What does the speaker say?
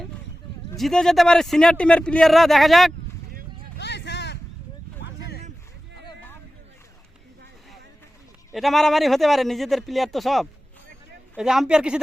জিতে যেতে পারে সিনিয়র টিমের প্লেয়াররা, দেখা যাক। এটা মারামারি হতে পারে, নিজেদের প্লেয়ার তো সব। এই যে আম্পায়ার কিছু।